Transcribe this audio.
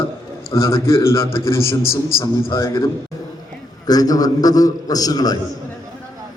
അതിനിടയ്ക്ക് എല്ലാ ടെക്നീഷ്യൻസും സംവിധായകരും കഴിഞ്ഞ 9 വർഷങ്ങളായി.